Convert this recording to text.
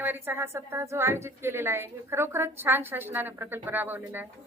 जानेवारीचा हा सप्ताह जो आयोजित केलेला आहे, हे खरोखरच छान शासनाने प्रकल्प राबवलेला आहे.